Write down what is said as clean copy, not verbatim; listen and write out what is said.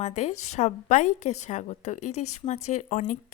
আমাদের সবাইকে স্বাগত। ইলিশ মাছের অনেক।